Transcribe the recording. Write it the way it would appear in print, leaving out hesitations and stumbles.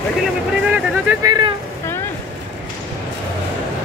Es que le voy poniendo las noches, perro. Ah.